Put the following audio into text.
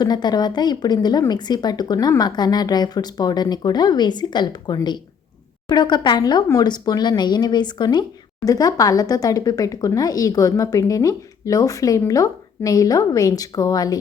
తర్వాత ఇప్పుడు ఇందులో మిక్సీ పట్టుకున్న మఖానా డ్రై ఫ్రూట్స్ పౌడర్ని కూడా వేసి కలుపుకోండి. ఇప్పుడు ఒక ప్యాన్లో 3 స్పూన్ల నెయ్యిని వేసుకొని ముందుగా పాలతో తడిపి పెట్టుకున్న ఈ గోధుమ పిండిని లో ఫ్లేమ్లో నెయ్యిలో వేయించుకోవాలి.